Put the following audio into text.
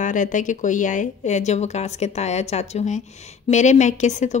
रहता है कि कोई आए, जो वकास के ताया चाचू हैं। मेरे मैके से तो।